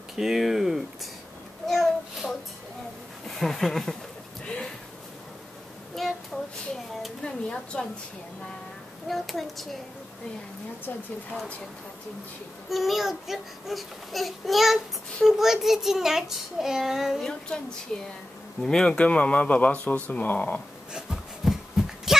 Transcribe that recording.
Cute。你要投钱。你要投钱。那你要赚钱呐。你要赚钱。对呀，你要赚钱才有钱投进去。你没有赚，你不会自己拿钱。你要赚钱。你没有跟妈妈、爸爸说什么？